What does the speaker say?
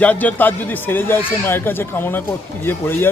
যার যার তার যদি সেরে যায়, সে মায়ের কাছে কামনা ইয়ে করে যাবে।